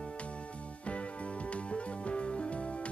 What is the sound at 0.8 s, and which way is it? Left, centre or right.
Music, left.